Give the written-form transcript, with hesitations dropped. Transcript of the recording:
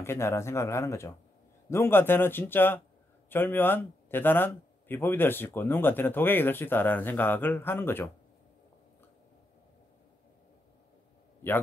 않겠냐라는 생각을 하는 거죠. 누군가한테는 진짜 절묘한 대단한 비법이 될 수 있고 누군가한테는 독약이 될 수 있다라는 생각을 하는 거죠.